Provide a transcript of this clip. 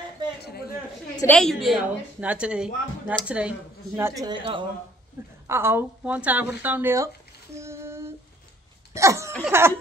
Today you did. No, not today. Not today. Not today. Uh-oh. Uh-oh. One time for the thumbnail.